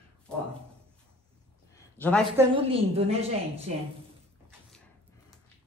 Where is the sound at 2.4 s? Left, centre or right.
Centre.